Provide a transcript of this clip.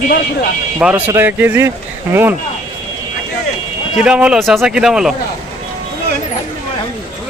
1200 টাকা কেজি মন। কি দাম হলো চাচা, কি দাম হলো?